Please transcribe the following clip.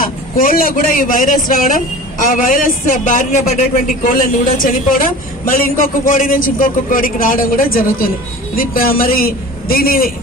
కోళ్ళ కూడా ఈ వైరస్ రావడం, ఆ వైరస్ బారిన పడ్డటువంటి కోళ్ళను కూడా చనిపోవడం, మళ్ళీ ఇంకొక కోడి నుంచి ఇంకొక కోడికి రావడం కూడా జరుగుతుంది. ఇది మరి దీని.